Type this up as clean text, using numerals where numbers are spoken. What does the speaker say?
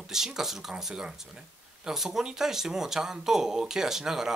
って進化する可能性があるんですよね。だからそこに対してもちゃんとケアしながら。